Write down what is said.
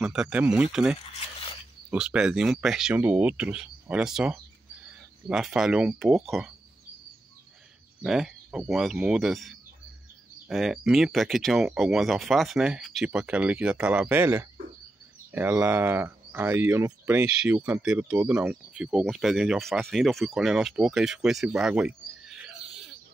Plantar até muito, né? Os pezinhos um pertinho do outro. Olha só. Lá falhou um pouco, ó. Né? Algumas mudas. É, minto, aqui tinha algumas alfaces, né? Tipo aquela ali que já tá lá velha. Ela... Aí eu não preenchi o canteiro todo, não. Ficou alguns pezinhos de alface ainda. Eu fui colhendo aos poucos, aí ficou esse vago aí.